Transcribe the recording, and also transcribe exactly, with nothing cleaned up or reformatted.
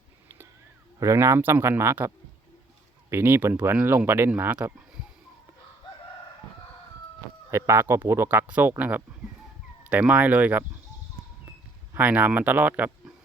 เรื่องน้ำสำคัญมากครับ ปีนี้เผื่อนๆลงประเด็นหมาครับ ไอ้ปลาก็พูดว่ากักโซกนะครับ แต่ไม่เลยครับ ให้น้ำมันตลอดครับ